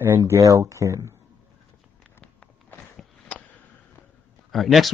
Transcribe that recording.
And Gail Kim. All right, next.